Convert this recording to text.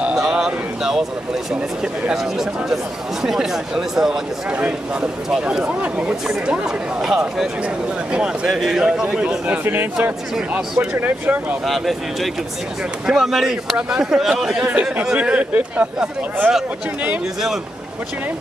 No, I wasn't a police officer. Just, unless they were like a security kind of type. What's your name? What's your name, sir? What's your name, sir? Matthew Jacobs. Come on, Matty. What's your name? New Zealand. What's your name?